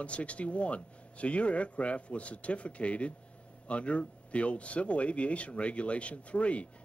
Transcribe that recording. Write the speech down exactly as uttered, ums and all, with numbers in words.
sixty-one. So your aircraft was certificated under the old Civil Aviation Regulation three.